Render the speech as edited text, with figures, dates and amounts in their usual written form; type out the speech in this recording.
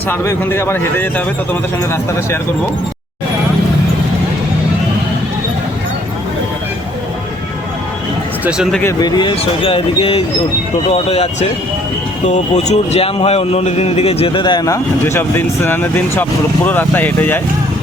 ছাড়বে, ওখান থেকে আবার হেঁটে যেতে হবে। তো তোমাদের সঙ্গে রাস্তাটা শেয়ার করবো। স্টেশন থেকে বেরিয়ে সোজা এদিকে টোটো অটো যাচ্ছে। তো প্রচুর জ্যাম হয়, অন্য অন্য দিন এদিকে যেতে দেয় না। যেসব দিন স্নানের দিন সব পুরো রাস্তা হেঁটে যায়।